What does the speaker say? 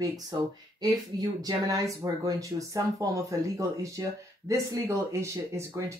Big. So if you Geminis were going through some form of a legal issue, this legal issue is going to